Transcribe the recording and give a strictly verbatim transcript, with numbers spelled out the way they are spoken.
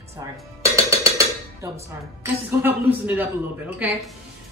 Sorry. Double sorry. That's just gonna help loosen it up a little bit, okay?